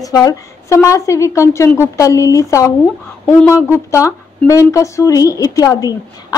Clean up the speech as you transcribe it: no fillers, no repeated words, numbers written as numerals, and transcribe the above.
जायसवाल, समाज सेवी कंचन गुप्ता, लिली साहू, उमा गुप्ता, मेनका सूरी इत्यादि।